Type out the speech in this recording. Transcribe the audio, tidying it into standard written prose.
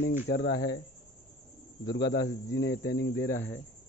Training चल रहा है, दुर्गादास जी ने ट्रेनिंग दे रहा है।